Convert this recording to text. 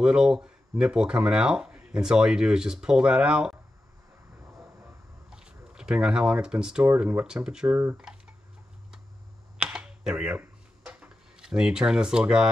Little nipple coming out. And so all you do is just pull that out, depending on how long it's been stored and what temperature. There we go. And then you turn this little guy.